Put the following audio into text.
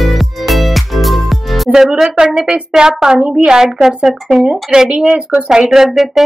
जरूरत पड़ने पे इस पे आप पानी भी ऐड कर सकते हैं। रेडी है, इसको साइड रख देते हैं।